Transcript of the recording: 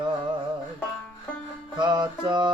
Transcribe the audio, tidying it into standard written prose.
খাঁচা।